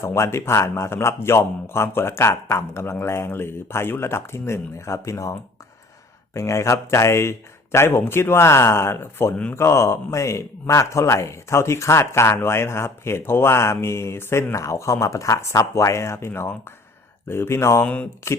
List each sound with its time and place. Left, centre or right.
0.0 s a man's voice: left
6.3 s a man's voice: left
17.8 s speech: centre